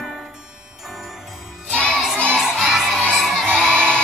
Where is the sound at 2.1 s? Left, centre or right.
Centre.